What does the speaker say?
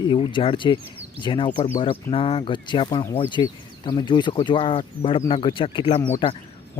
એવું ઝાડ છે જેના ઉપર બરફના ગચ્ચા પણ હોય છે. તમે જોઈ શકો છો, આ બરફના ગચ્ચા કેટલા મોટા.